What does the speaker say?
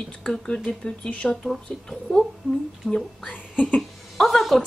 Que des petits chatons, c'est trop mignon. On va continuer.